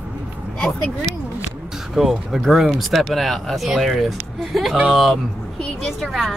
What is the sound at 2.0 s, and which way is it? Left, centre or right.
Speech, centre.